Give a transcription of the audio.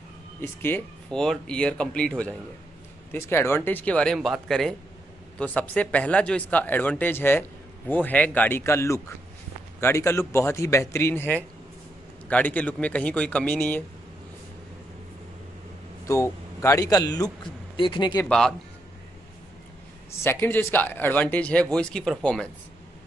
इसके 4 year complete हो जाएंगे। तो इसके एडवांटेज के बारे में बात करें तो सबसे पहला जो इसका एडवांटेज है वो है गाड़ी का लुक। गाड़ी का लुक बहुत ही बेहतरीन है, गाड़ी के लुक में कहीं कोई कमी नहीं है। तो गाड़ी का लुक देखने के बाद सेकंड जो इसका एडवांटेज है वो इसकी परफॉर्मेंस।